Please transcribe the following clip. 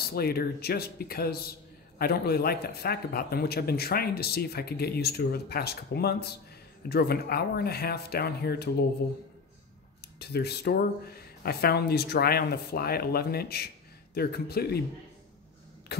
Later, just because I don't really like that fact about them, which I've been trying to see if I could get used to over the past couple months, I drove an hour and a half down here to Louisville to their store. I found these Dry on the Fly 11-inch. They're completely